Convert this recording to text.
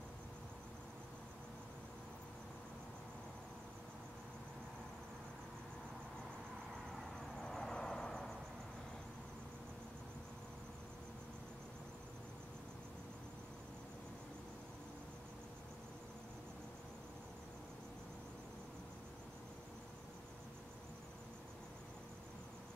(no speech)